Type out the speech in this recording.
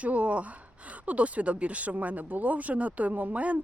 Що, ну, досвіду більше в мене було вже на той момент.